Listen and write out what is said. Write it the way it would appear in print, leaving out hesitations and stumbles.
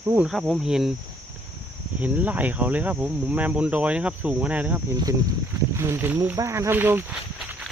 นู่นครับผมเห็นไหล่เขาเลยครับผมมาบนดอยนะครับ สูงขนาดนะครับ เห็นเป็น เหมือนเป็นหมู่บ้านครับผู้ชม